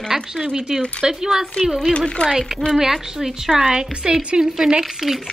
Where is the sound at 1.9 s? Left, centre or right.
Left.